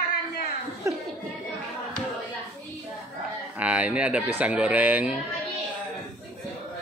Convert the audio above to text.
Nah, ini ada pisang goreng.